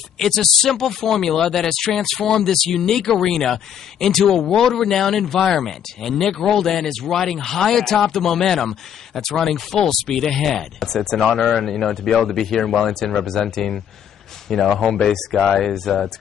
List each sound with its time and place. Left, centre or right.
0.2 s speech: centre